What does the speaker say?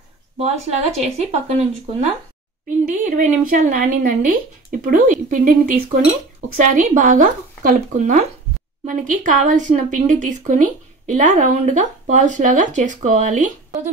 Balls లాగా చేసి పక్కన ఉంచుకుందాం. పిండి 20 నిమిషాలు నానిందండి. ఇప్పుడు ఈ పిండిని తీసుకొని ఒకసారి బాగా కలుపుకుందాం. మనకి కావాల్సిన పిండి తీసుకొని ఇలా రౌండ్గా బాల్స్ లాగా చేసుకోవాలి.